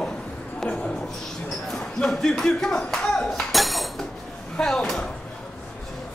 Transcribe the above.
No, dude, come on. Oh! Hell no.